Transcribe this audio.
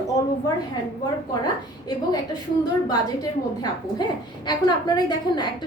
All over handwork করা এবং একটা সুন্দর বাজেটের মধ্যে আপু। হ্যাঁ, এখন আপনারাই দেখেন না, একটা।